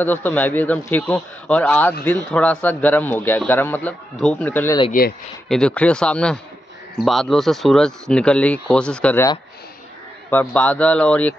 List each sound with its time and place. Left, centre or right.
0.0 s a man's voice: centre
5.0 s speech: left
5.5 s speech: centre
10.3 s a man's voice: centre